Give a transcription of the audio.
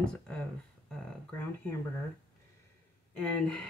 Of ground hamburger. And